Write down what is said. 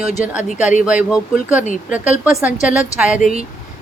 नियोजन अधिकारी वैभव कुलकर्णी, प्रकल्प संचालक छायादेवी.